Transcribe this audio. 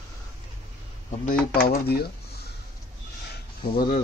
हमने ये पावर दिया, हमारा।